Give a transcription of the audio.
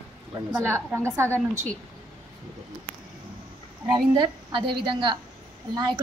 వాళ్ళ రంగసాగర్ నుంచి రవీందర్, అదేవిధంగా నాయకులు.